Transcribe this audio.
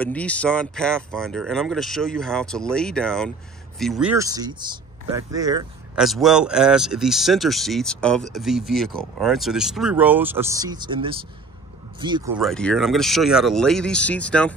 A Nissan Pathfinder, and I'm going to show you how to lay down the rear seats back there, as well as the center seats of the vehicle. All right, so there's three rows of seats in this vehicle right here, and I'm going to show you how to lay these seats down.